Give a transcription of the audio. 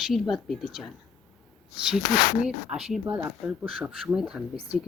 আশীর্বাদ পেতে চান। শ্রীকৃষ্ণের আশীর্বাদ আপনার উপর সবসময় থাকবে।